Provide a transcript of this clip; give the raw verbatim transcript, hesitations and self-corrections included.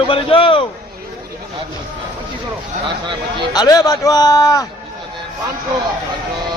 ઉપર જો. હાલો બાટવા. પાંચસો.